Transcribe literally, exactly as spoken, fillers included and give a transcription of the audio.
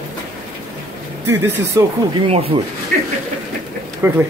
Dude, this is so cool. Give me more food. Quickly.